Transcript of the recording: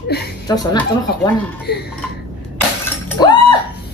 Cho số lại cho nó học quá này.